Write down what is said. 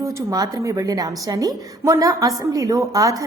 రోజు మాత్రమే వెళ్లిన అంశాన్ని మొన్న అసెంబ్లీలో ఆధార.